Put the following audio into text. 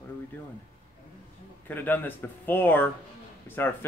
What are we doing? Could have done this before we started.